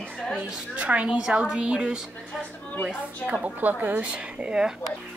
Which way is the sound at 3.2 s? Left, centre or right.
Right.